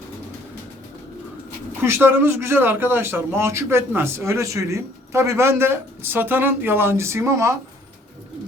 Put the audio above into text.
Kuşlarımız güzel arkadaşlar. Mahcup etmez. Öyle söyleyeyim. Tabii ben de satanın yalancısıyım ama.